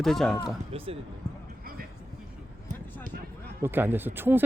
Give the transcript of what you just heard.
되지 않을까. 몇 세대인데? 몇 개 안 됐어. 총.